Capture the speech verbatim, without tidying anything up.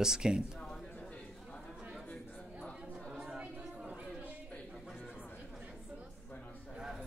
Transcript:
Skin.